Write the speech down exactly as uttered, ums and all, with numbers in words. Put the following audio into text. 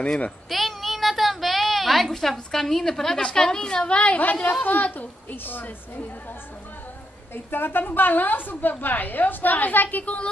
Nina. Tem Nina também. Vai, Gustavo, buscar a Nina pra tirar Vai buscar a foto. Nina, vai, vai tirar foto. Ixi, Jesus, passando. Eita, ela tá no balanço, papai. Eu, pai. Estamos aqui com o